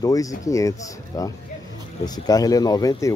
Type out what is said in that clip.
2.500, tá? Esse carro ele é 98.